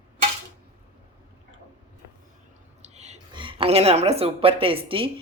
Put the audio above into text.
അങ്ങനെ നമ്മുടെ super tasty.